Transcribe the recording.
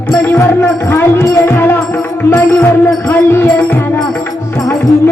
मांडीवरनं खाली येण्याला, मांडीवरनं खाली येण्याला शहाजीने.